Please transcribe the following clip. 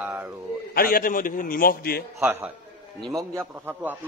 আৰু ইয়াতে মই দেখিছোঁ নিমখ দিয়ে। হয়, নিমখ দিয়া প্ৰথাটো আপোনাৰ।